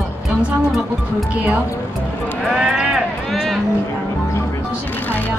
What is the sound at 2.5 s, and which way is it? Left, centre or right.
Sheep, centre.